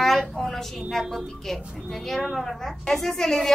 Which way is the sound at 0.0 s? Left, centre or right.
Centre.